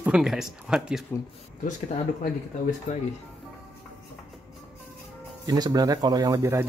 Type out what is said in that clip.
Guys, 1 teaspoon. Terus kita aduk lagi, kita whisk lagi. Ini sebenarnya kalau yang lebih rajin.